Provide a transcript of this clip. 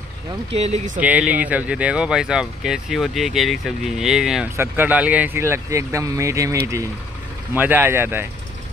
हम केले की सब्जी। केले की सब्जी देखो भाई साहब कैसी होती है केले की सब्जी। ये शक्कर डाल के ऐसी लगती है एकदम मीठी मीठी, मज़ा आ जाता है।